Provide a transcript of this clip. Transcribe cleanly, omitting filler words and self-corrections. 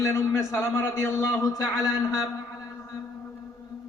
উম্মে সালামা রাদিয়াল্লাহু তাআলা আনহা।